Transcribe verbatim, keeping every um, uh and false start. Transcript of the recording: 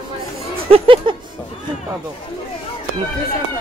Pardon.